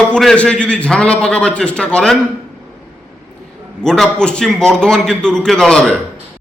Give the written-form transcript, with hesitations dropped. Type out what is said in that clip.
দুর্গাপুরে এসে যদি ঝামেলা পাকাবার চেষ্টা করেন, গোটা পশ্চিম বর্ধমান কিন্তু রুখে দাঁড়াবে।